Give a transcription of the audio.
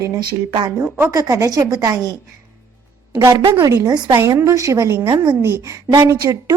శిల్పాలు ఒక కథ చెబుతాయి. గర్భగుడిలో స్వయంభూ శివలింగం ఉంది. దాని చుట్టూ